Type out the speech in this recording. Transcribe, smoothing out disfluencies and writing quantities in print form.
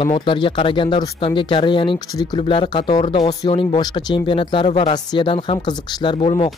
Ma'lumotlarga qaraganda, Rustamga Koreyaning kuchli klublari qatorida Osiyoning boshqa chempionatlari va Rossiyadan ham qiziqishlar bo'lmoqda.